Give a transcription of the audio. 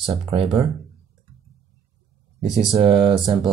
Subscriber. This is a sample.